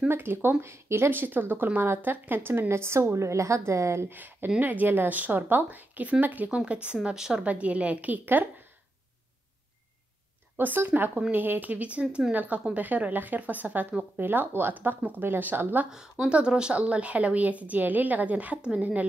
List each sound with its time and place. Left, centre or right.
0.1 s speech: right
1.1 s speech: right
2.7 s a woman's voice: right
4.1 s speech: right
6.5 s a woman's voice: right
7.4 s a woman's voice: right
10.6 s a woman's voice: right
15.9 s a woman's voice: centre